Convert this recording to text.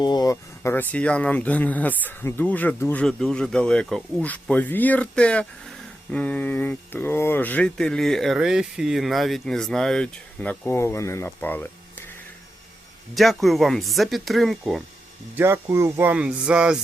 Росіянам до нас дуже-дуже-дуже далеко. Уж повірте, то жителі Ерефії навіть не знають, на кого вони напали. Дякую вам за підтримку. Дякую вам за.